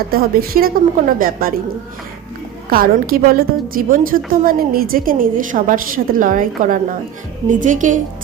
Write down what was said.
হবে সেরকম কোনো ব্যাপারই নেই। কারণ কি বলো তো, জীবন যুদ্ধ মানে নিজেকে নিজে সবার সাথে লড়াই করা নয়, নিজেকে।